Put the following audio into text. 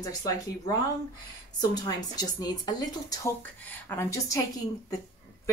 Are slightly wrong. Sometimes it just needs a little tuck, and I'm just taking the